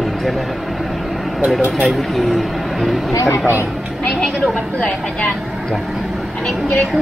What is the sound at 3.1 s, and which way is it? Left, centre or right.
Speech, left.